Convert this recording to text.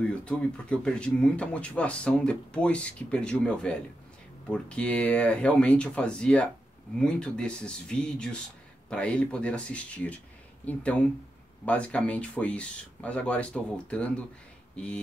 Do YouTube, porque eu perdi muita motivação depois que perdi o meu velho, porque realmente eu fazia muito desses vídeos para ele poder assistir. Então, basicamente foi isso. Mas agora estou voltando e